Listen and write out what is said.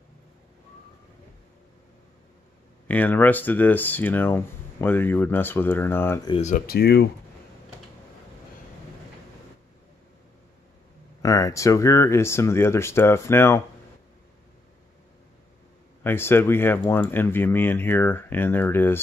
And the rest of this, you know, whether you would mess with it or not is up to you. Alright, so here is some of the other stuff. Now, like I said, we have one NVMe in here, and there it is.